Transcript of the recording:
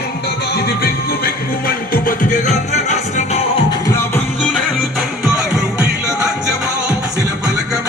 ఇది బిక్కు బిక్కుమంటూ బతికే ఆంధ్ర రాష్ట్రమా, రాబందులేలుతున్న రౌడీల రాజ్యమా, శిలపలక.